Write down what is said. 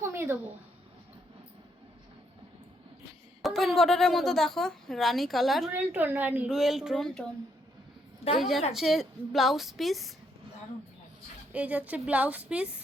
কমিয়ে দেবো। ওপেন বর্ডারের মধ্যে দেখো, রানী colour. Dual tone রানী। Dual tone। Tone. এই যাচ্ছে ব্লাউজ পিস। এই যাচ্ছে ব্লাউজ পিস।